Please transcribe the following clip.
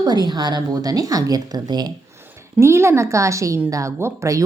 ಪರಿಹಾರ ಬೋಧನೆ ಆಗಿರ್ತದೆ. ನೀಲನಕಾಶೆಯಿಂದಾಗುವ.